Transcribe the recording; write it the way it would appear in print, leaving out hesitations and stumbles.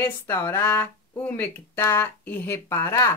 Restaurar, umectar e reparar.